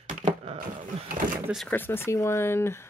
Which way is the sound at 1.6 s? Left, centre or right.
Left.